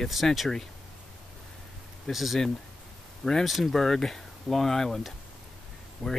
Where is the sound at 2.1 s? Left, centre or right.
Centre.